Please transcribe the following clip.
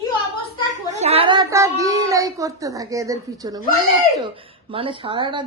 সারাটা দিন এই করতে থাকে এদের পিছনে, বুঝতে পারছো? মানে সারাটা।